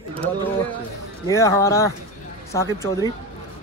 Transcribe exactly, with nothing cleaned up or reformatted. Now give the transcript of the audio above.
तो ये हमारा साकिब चौधरी।